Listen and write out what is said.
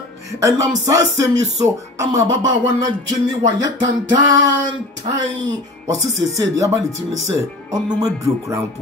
Ɛnam saa asɛm yi so ama ababaawa no adwene wayɛ tantaantan. Ɔse seesei deɛ aba ne tirim ne sɛ ɔnom aduro koraa mpo.